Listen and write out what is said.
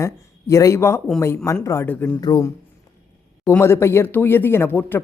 இறைவா உம்மை மன்றாடுகின்றோம். உமது பெயர் தூயது என போற்ற.